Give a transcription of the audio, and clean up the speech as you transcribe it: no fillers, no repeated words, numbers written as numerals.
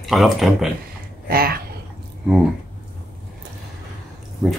I love tempeh. Yeah. Let me